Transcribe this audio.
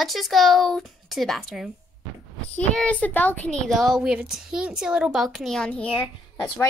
Let's just go to the bathroom. Here's the balcony though. We have a teensy little balcony on here that's right.